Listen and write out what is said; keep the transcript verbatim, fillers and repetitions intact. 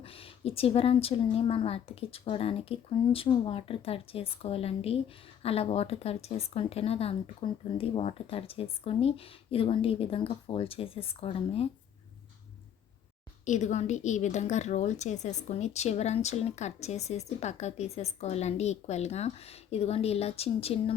ఈ చివరంచుల్ని మనం అతికించుకోవడానికి కొంచెం వాటర్ తడి చేసుకోవాలండి. అలా వాటర్ తడి చేసుకుంటేనే అది అంటుకుంటుంది. వాటర్ తడి చేసుకొని ఇదిగోండి ఈ విధంగా ఫోల్డ్ చేసేసుకోవడమే. ఇదిగోండి ఈ విధంగా రోల్ చేసేసుకుని చివరంచుల్ని కట్ చేసేసి పక్కకు తీసేసుకోవాలండి ఈక్వల్గా. ఇదిగోండి ఇలా చిన్న చిన్న.